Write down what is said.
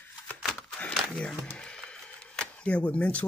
Yeah. Yeah, with mental.